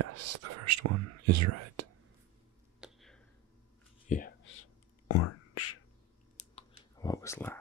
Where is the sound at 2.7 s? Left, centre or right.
Centre.